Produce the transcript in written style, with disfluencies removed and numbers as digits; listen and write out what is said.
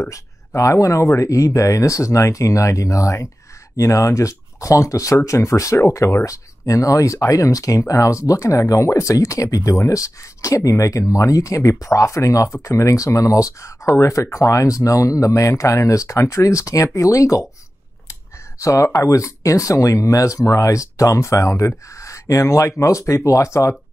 I went over to eBay, and this is 1999, and just clunked a searching for serial killers. And all these items came, and I was looking at it going, wait a second, you can't be doing this. You can't be making money. You can't be profiting off of committing some of the most horrific crimes known to mankind in this country. This can't be legal. So I was instantly mesmerized, dumbfounded. And like most people, I thought